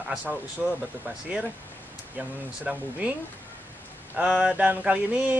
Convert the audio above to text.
Asal usul batu pasir yang sedang booming. Dan kali ini